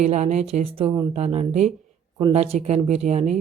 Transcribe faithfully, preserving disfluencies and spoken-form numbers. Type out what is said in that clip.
ఇలానే చేస్తూ ఉంటానండి కుండ చికెన్ బిర్యానీ.